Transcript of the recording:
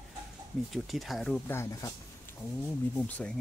มีจุดที่ถ่ายรูปได้นะครับ โอ้มีมุมสวยงาม